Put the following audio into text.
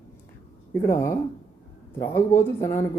ఇక్కడ త్రాగుబోతుతనానికి.